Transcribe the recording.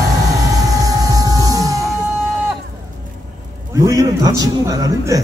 요 이름 다 치고 말하는데.